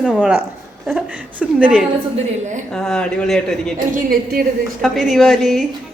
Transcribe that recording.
മോളാ സുന്ദരിയായിട്ട്. സുന്ദരിയല്ലേ? ആ, അടിപൊളിയായിട്ട് ഒരുങ്ങിയിട്ട്. എനിക്ക് നെറ്റിയുടെ ഹാപ്പി ദീപാവലി.